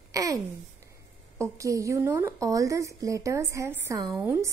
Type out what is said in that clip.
N. Okay, you know all the letters have sounds.